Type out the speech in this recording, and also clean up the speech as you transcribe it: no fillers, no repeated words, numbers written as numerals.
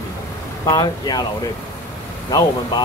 把它压老练，然后我们把。